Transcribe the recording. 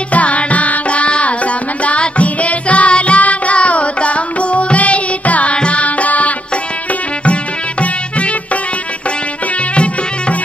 ताणागा, समंदा तीरे सालांगा ओ तंबू वे ताणागा।